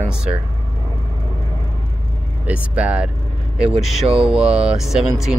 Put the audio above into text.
Sensor. It's bad. It would show 17.